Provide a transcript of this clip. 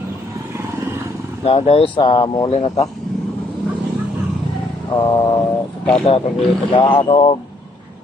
Na guys, muli na ta. Si tatay atong gitagaan og.